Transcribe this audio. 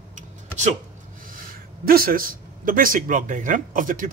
So, this is the basic block diagram of the